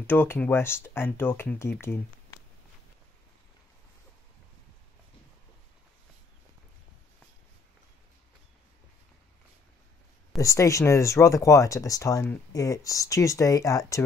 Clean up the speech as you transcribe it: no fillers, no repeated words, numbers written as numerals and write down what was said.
Dorking West and Dorking Deepdene. The station is rather quiet at this time. It's Tuesday at 2